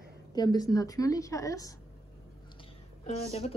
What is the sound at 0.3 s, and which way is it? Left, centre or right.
Speech, centre.